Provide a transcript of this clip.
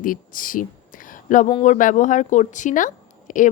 দিচ্ছি। লবঙ্গর ব্যবহার করছি না।